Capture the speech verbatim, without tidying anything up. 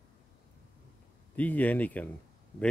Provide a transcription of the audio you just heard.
Diejenigen,